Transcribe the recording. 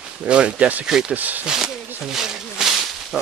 We want to desecrate this.